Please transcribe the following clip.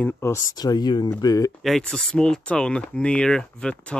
In Östra Ljungby. Yeah, it's a small town near the